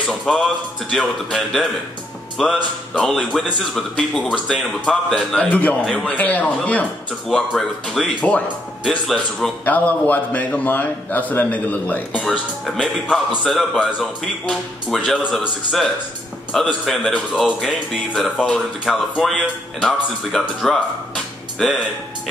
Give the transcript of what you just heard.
On pause to deal with the pandemic. Plus, the only witnesses were the people who were staying with Pop that night, and they weren't exactly willing to cooperate with police. Boy. This led to rumors. I love watch Megamind. That's what that nigga look like. Rumors that maybe Pop was set up by his own people who were jealous of his success. Others claimed that it was old gang beef that had followed him to California and Ops simply got the drop. Then,